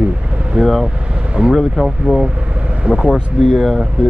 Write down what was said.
You know, I'm really comfortable, and of course the